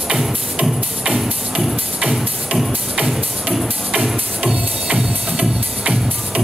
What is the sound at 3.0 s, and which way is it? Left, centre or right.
Music, centre.